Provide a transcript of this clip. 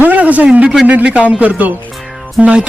बघ ना कसं इंडिपेंडेंटली काम करतो. नाही.